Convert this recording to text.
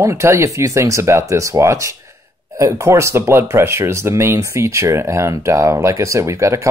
I want to tell you a few things about this watch. Of course, the blood pressure is the main feature, and like I said, we've got a couple.